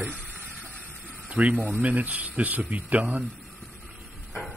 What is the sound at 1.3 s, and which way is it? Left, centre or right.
Speech, right.